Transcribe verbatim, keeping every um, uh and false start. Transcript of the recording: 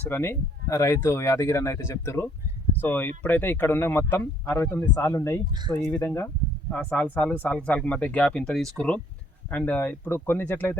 అని రైతు యాదగిరి అన్న అయితే చెప్తుర్రు. సో ఇప్పుడైతే ఇక్కడ ఉన్న మొత్తం అరవై తొమ్మిది సార్లు ఉన్నాయి. సో ఈ విధంగా ఆ సాలు సాలు సాలు సాలుకి మధ్య గ్యాప్ ఇంత తీసుకుర్రు. అండ్ ఇప్పుడు కొన్ని చెట్లు అయితే.